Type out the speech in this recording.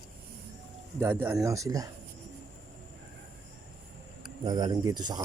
Dadaan lang sila. Gagaling dito sa